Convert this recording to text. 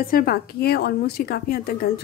असर बाकी है, ऑलमोस्ट ये काफ़ी हद तक गल।